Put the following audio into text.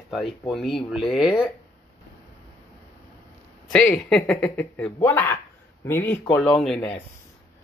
Está disponible. Sí, ¡voilà! Mi disco Loneliness.